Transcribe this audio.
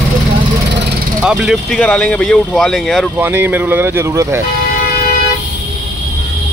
अब लिफ्ट ही करा लेंगे भैया, उठवा लेंगे यार, उठवाने की मेरे को लग रहा है ज़रूरत है।